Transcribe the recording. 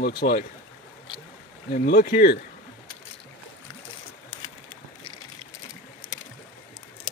Looks like. And look here.